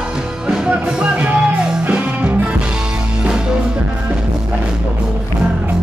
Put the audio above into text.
Forte, forte! Tanto tempo fa.